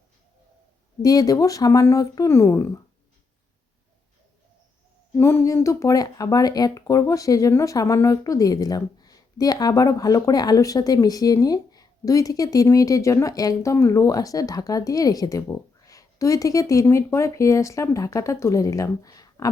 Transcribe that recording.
দিয়ে দেব সামান্য একটু নুন। নুন কিন্তু পরে আবার অ্যাড করব, সেজন্য সামান্য একটু দিয়ে দিলাম। দিয়ে আবারও ভালো করে আলুর সাথে মিশিয়ে নিয়ে 2 থেকে 3 মিনিটের জন্য একদম লো আঁচে ঢাকা দিয়ে রেখে দেব। 2 থেকে 3 মিনিট পরে ফিরে আসলাম, ঢাকাটা তুলে নিলাম।